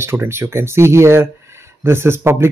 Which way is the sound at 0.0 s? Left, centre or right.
Right.